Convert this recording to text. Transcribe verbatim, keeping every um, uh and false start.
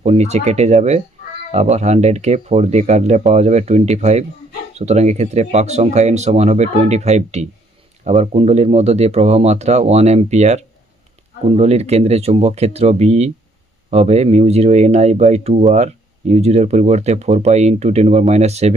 উপর নিচে কেটে যাবে। আবার হান্ড্রেডকে ফোর দিয়ে কাটলে পাওয়া যাবে টোয়েন্টি ফাইভ। সুতরাং এক্ষেত্রে পাক সংখ্যা এন সমান হবে টোয়েন্টি ফাইভটি। আবার কুণ্ডলীর মধ্য দিয়ে প্রবাহ মাত্রা ওয়ান অ্যাম্পিয়ার। কুণ্ডলীর কেন্দ্রে চৌম্বক ক্ষেত্র বি হবে mu zero N I by two R, mu জিরোর পরিবর্তে four pi into ten power minus seven।